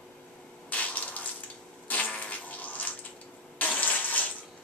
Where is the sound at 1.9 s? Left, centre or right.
Left.